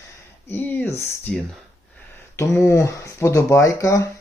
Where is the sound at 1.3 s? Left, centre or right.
Centre.